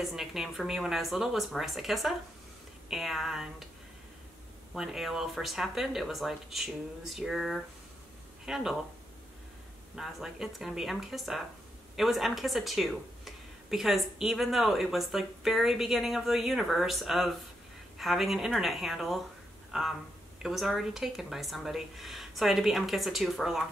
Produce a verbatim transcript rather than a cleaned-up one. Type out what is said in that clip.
His nickname for me when I was little was Marissa Kissa, and when A O L first happened, it was like, choose your handle. And I was like, it's gonna be M Kissa. It was M Kissa two, because even though it was like very beginning of the universe of having an internet handle, um, it was already taken by somebody. So I had to be M Kissa two for a long